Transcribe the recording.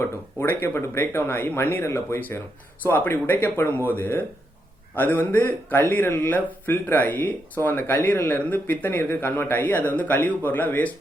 உடைக்கப்பட்டு break down ஆகி மண்ணீரலில் போய் சேரும். ஸோ அப்படி உடைக்கப்படும் போது அது வந்து கல்லீரலில் ஃபில்டர் ஆகி, ஸோ அந்த கல்லீரல்ல இருந்து பித்த நீருக்கு கன்வெர்ட் ஆகி அது வந்து கழிவு பொருளாக வேஸ்ட்.